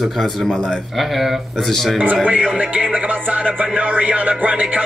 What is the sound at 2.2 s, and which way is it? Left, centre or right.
Music, right.